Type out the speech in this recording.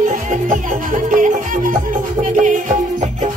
पियावा के सब सुख गे।